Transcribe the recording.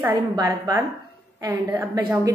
सारी मुबारकबाद। एंड अब मैं जाऊंगी।